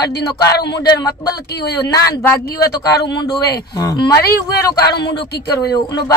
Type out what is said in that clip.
दीनो। कारो मुंडे रो मतलब की होयो? नान भागी हुए तो कारो मुंडो हुए। हाँ। मरी हुए रो कारो मुंडो कीकर होयो? उनो।